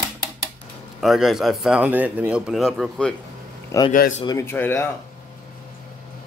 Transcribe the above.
Alright guys, I found it. Let me open it up real quick. Alright guys, so let me try it out.